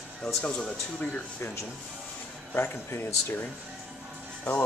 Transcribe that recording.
Now this comes with a 2-liter engine, rack and pinion steering,